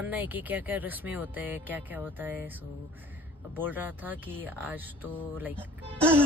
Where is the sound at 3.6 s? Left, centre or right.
Centre.